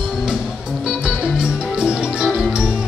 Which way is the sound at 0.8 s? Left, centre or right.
Centre.